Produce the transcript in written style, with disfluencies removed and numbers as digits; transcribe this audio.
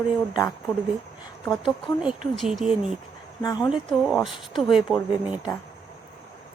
ওর ডাক পড়বে, ততক্ষণ একটু জিরিয়ে নিক, না হলে তো অসুস্থ হয়ে পড়বে মেয়েটা।